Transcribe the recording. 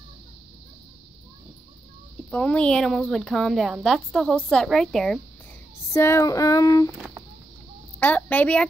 If only animals would calm down. That's the whole set right there. So, maybe I